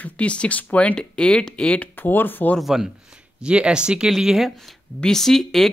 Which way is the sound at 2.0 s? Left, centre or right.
Left.